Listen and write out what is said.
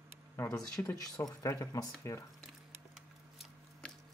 Водозащита часов 5 атмосфер.